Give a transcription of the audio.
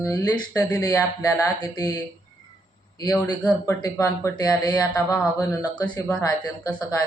List दिली आपल्याला की ती एवढी घरपट्टी पानपट्टी आली, आता भावा बहिणीनं कशी भरायची आणि कसं काय.